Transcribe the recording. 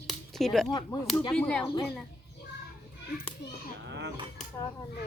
คิดว่า ฮอดมือ ชูปิดแล้วเนี่ยนะ